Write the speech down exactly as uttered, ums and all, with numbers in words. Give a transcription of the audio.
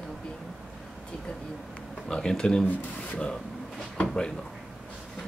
Being taken in. I can turn him uh, upright now.